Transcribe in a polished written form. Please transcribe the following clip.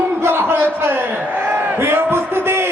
করা হয়েছে। প্রিয় উপস্থিতি।